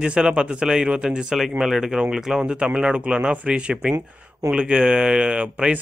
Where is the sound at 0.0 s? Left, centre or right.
Centre.